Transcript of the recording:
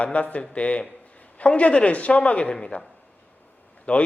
만났을 때 형제들을 시험하게 됩니다.